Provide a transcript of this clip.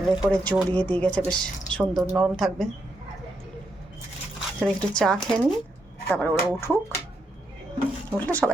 করে জড়িয়ে দিয়ে গেছে, বেশ সুন্দর নরম থাকবে। তাহলে একটু চা খেয়ে নিই, তারপরে ওরা উঠুক, উঠলে সবাই।